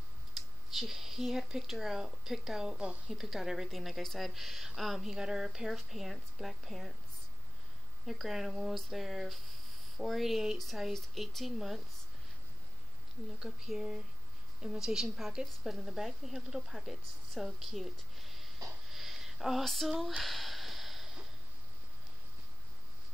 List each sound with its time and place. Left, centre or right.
0.7 s a woman's voice: centre
5.0 s a woman's voice: centre
8.1 s a woman's voice: centre
13.4 s speech: centre
15.7 s speech: centre
17.3 s a sound: centre